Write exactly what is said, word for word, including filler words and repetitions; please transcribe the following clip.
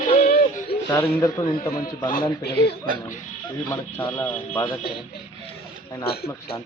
Sir ఇందరితో ఇంత మంచి బంధాన్ని పెనవేసుకున్నాను. ఇది మనకు చాలా బాధాకరం. ఆయన ఆత్మకు శాంతి.